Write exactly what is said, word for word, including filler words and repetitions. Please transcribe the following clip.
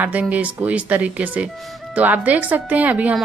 देंगे इसको इस तरीके से। तो आप देख सकते हैं अभी हम।